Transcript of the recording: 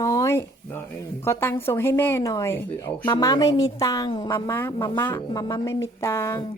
อย Nein. ขอตังค์ส่งให้แม่หน่อย Ich will auch มาม่าไม่มีตังค์มาม่ามาม่ามาม่าไม่มีตังค์。